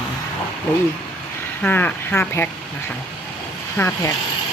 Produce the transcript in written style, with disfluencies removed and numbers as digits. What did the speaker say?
เหลืออีก ห้าแพ็คนะคะ 5แพ็ค